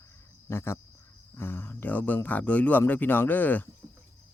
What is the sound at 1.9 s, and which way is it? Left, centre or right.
Speech, left.